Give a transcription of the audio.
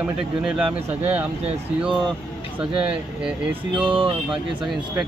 कमिटीक घेवन येयले आमी सगळे आमचे CO, सगळे ACO, मागीर सगळे इन्स्पेक्टर.